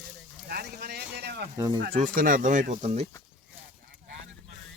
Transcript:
మీకు చూస్తేనే అర్థమైపోతుంది.